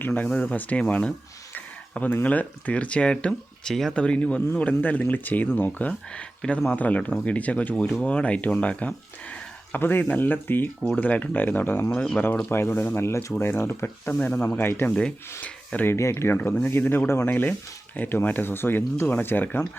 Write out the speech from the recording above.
വീട്ടിലുണ്ടാക്കുന്നത് ഇത് ഫസ്റ്റ് ടൈമാണ്. അപ്പോൾ നിങ്ങൾ തീർച്ചയായിട്ടും ചെയ്യാത്തവർ ഇനി ഒന്നുകൂടെ എന്തായാലും നിങ്ങൾ ചെയ്ത് നോക്കുക. പിന്നെ അത് മാത്രമല്ല കേട്ടോ, നമുക്ക് ഇടിച്ചക്ക വെച്ച് ഒരുപാട് ഐറ്റം ഉണ്ടാക്കാം. അപ്പോൾ ഇത് നല്ല തീ കൂടുതലായിട്ടുണ്ടായിരുന്നു കേട്ടോ. നമ്മൾ വിറവടുപ്പായതുകൊണ്ട് തന്നെ നല്ല ചൂടായിരുന്നു. അതുകൊണ്ട് പെട്ടെന്ന് തന്നെ നമുക്ക് ഐറ്റം ഇത് റെഡിയാക്കി കിട്ടിയിട്ടുണ്ടോ. നിങ്ങൾക്ക് ഇതിന്റെ കൂടെ വേണമെങ്കിൽ ടൊമാറ്റോ സോസോ എന്ത് വേണമെങ്കിൽ ചേർക്കാം.